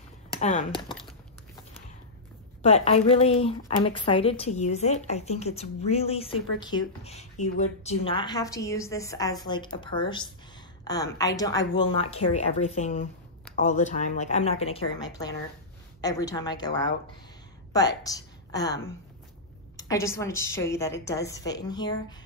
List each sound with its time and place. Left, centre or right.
0.4 s speech: left
2.6 s a woman's voice: centre
17.7 s a woman's voice: centre
19.8 s a woman's voice: centre